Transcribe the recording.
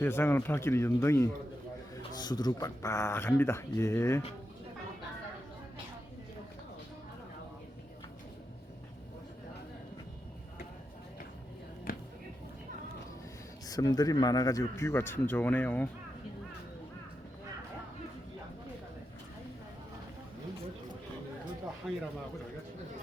세상을 밝히는 연등이 수두룩 빡빡합니다. 예. 섬들이 많아가지고 view가 참 좋으네요. 항이라고 하고 저희가.